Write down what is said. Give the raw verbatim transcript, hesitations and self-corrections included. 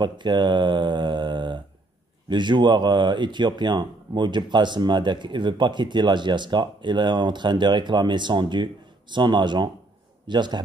Le joueur éthiopien Moujib Qasim هذاك, il veut pas quitter la J S K, il est en train de réclamer son dû, son argent. J S K.